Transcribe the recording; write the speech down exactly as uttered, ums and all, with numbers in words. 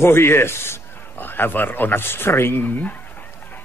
Oh, yes, I have her on a string.